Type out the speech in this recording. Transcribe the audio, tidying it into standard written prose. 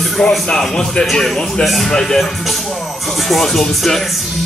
The cross now, one step, yeah, one step, just like that. The crossover step.